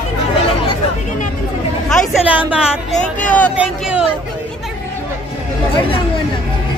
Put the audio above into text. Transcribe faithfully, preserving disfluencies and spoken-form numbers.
Hi, salamat. Thank you, thank you. One lang, one lang.